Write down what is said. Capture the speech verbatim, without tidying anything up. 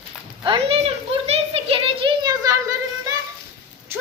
Öğretmenim, burada ise geleceğin yazarlarında.